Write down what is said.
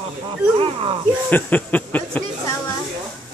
Ooh, yeah. It's Nutella.